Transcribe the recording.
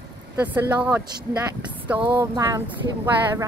There's a large next door Mountain Warehouse.